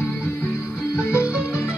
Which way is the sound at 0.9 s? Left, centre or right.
Left.